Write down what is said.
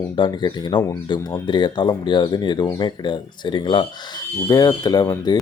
உண்டான்னு கேட்டிங்கன்னா உண்டு. மாந்திரிகத்தால் முடியாதுன்னு எதுவுமே கிடையாது. சரிங்களா? குபேரத்தில் வந்து.